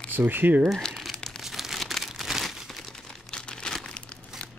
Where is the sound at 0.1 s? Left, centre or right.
Right.